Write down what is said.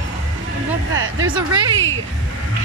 I love that. There's a Ray!